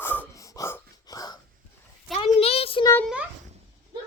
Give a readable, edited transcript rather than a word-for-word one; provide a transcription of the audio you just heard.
Yani ne için anne?